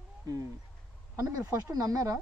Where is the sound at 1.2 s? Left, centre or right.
Right.